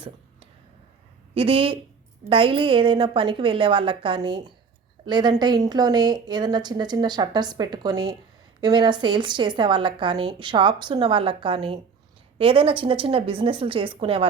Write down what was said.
ఇది డైలీ ఏదైనా పనికి వెళ్ళే వాళ్ళకి కానీ, లేదంటే ఇంట్లోనే ఏదైనా చిన్న చిన్న షట్టర్స్ పెట్టుకొని ఏమైనా సేల్స్ చేసే వాళ్ళకి కానీ, షాప్స్ ఉన్న వాళ్ళకి కానీ, ఏదైనా చిన్న చిన్న బిజినెస్లు చేసుకునే వాళ్ళకి.